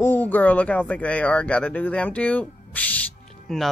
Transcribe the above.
Ooh, girl, look how thick they are. Gotta do them too. Psh,